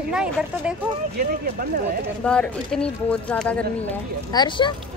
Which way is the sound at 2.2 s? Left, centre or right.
Centre.